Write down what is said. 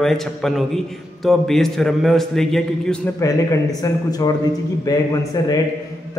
By 56 होगी। तो अब बेस थ्योरम में इसलिए किया क्योंकि उसने पहले कंडीशन कुछ और दी थी कि बैग 1 से रेड।